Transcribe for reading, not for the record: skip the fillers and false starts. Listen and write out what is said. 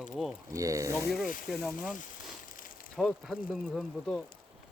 예. 여기를 어떻게 하냐면은 저 한 능선부터.